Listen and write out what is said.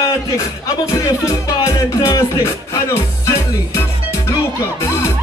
I'ma play football and Thursday. I know, gently, Luca.